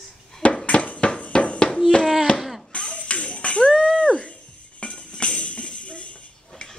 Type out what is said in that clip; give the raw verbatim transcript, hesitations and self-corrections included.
Yeah. Woo!